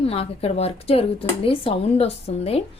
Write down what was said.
మాకు ఇక్కడ వర్క్ జరుగుతుంది, సౌండ్ వస్తుంది.